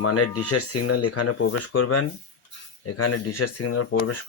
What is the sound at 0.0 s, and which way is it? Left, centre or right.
Speech, left.